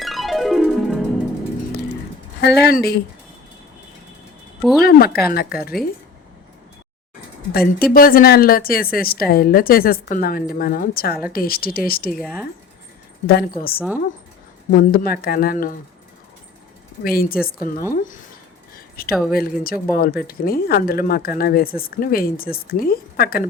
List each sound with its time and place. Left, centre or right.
0.0 s music: centre
2.4 s speech: left
4.8 s speech: left
7.5 s speech: left
13.2 s speech: left
17.0 s speech: left